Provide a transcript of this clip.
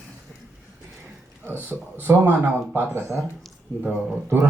ಸೋಮ ಅನ್ನೋ ಒಂದು ಪಾತ್ರ ಸರ್, ಒಂದು ದೂರ.